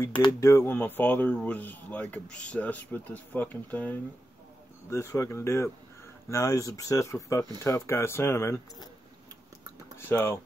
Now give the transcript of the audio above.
We did do it when my father was like obsessed with this fucking thing. This fucking dip. Now he's obsessed with fucking Tough Guy Cinnamon. So.